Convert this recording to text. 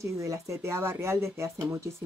De la CTA Barrial desde hace muchísimo.